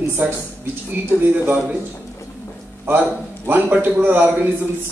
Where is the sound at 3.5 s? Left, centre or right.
Right.